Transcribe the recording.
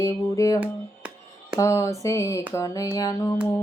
રે હશે કનૈયાનું.